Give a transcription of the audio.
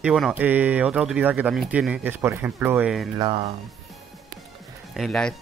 Y bueno, otra utilidad que también tiene es, por ejemplo, en la